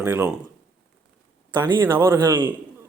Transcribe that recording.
தனி நபர்கள்.